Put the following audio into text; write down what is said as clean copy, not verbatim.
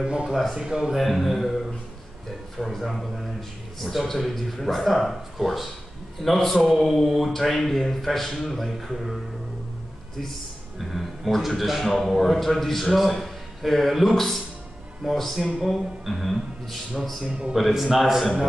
More classical than, for example, Energy. It's totally different style. Of course. Not so trendy and fashion like this. More traditional, more traditional. Looks more simple. It's not simple. But it's not simple.